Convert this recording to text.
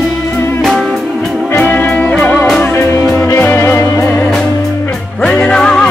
Bring it on.